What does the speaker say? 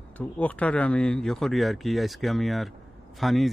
তো ওটারে আমি ইয়ে করি আর কি, আজকে আমি আর পানি।